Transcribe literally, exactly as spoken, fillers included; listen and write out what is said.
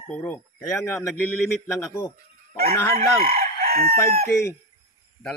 Puro. Kaya nga, naglilimit lang ako. Paunahan lang. Yung five K,